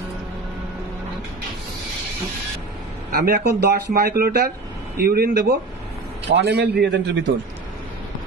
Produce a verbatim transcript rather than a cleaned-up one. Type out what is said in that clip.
আমি এখন দশ মাইক্রোলিটার ইউরিন দেবো one M L রিএজেন্টের ভিতর।